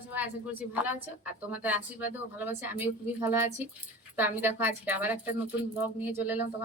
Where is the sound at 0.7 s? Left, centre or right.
Centre.